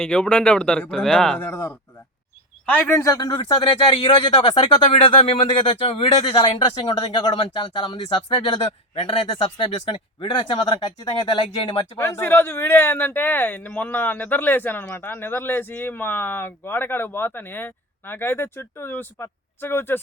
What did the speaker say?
నీకు ఎప్పుడంటే అప్పుడు దొరుకుతుందా? ఎప్పుడంటే అప్పుడు అది ఎడ దొరుకుతుందా? Hi friends, welcome to Kids of Nature. ఈ రోజు అయితే ఒక సరికొత్త వీడియోతో మీ ముందుకు అయితే వచ్చాం. వీడియో అయితే చాలా ఇంట్రెస్టింగ్ ఉంటుంది. ఇంకా కూడా మన ఛానల్ చాలా మంది సబ్స్క్రైబ్ చేయలేదు, వెంటనే అయితే సబ్స్క్రైబ్ చేసుకొని వీడియో నచ్చితే మాత్రం ఖచ్చితంగా అయితే లైక్ చేయండి, మర్చిపోవద్దు. ఫ్రెండ్స్, ఈ రోజు వీడియో ఏంటంటే మొన్న నిద్రలేసాను అనమాట. నిద్రలేసి మా గోడ కాడకు పోతానే నాకైతే చుట్టూ చూసి పచ్చగా వచ్చేసి.